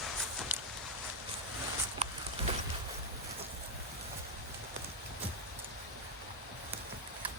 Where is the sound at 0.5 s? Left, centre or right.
Centre.